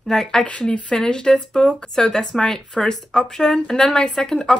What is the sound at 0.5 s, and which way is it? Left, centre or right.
Speech, left.